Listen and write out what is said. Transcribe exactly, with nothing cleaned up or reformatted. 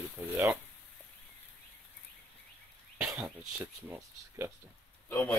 To put it out. That shit smells disgusting. Oh my.